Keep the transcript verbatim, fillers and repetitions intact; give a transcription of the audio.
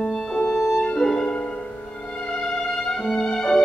(no speech)